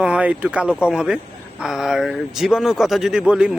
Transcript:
হয় একটু কালো কম হবে। আর জীবাণুর কথা যদি বলি,